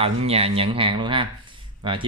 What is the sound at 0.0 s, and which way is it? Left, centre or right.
Speech, centre.